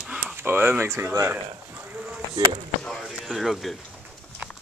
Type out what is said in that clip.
Oh, that makes me laugh. Yeah. That's real good.